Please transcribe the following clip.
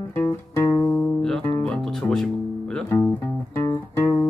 그죠? 한번 또 쳐보시고, 그죠?